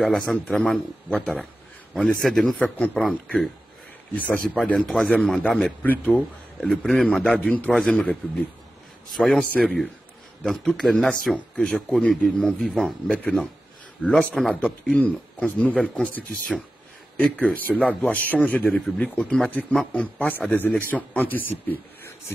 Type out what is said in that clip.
Alassane Dramane Ouattara. On essaie de nous faire comprendre que il ne s'agit pas d'un troisième mandat, mais plutôt le premier mandat d'une troisième République. Soyons sérieux. Dans toutes les nations que j'ai connues de mon vivant maintenant, lorsqu'on adopte une nouvelle constitution et que cela doit changer de République, automatiquement on passe à des élections anticipées.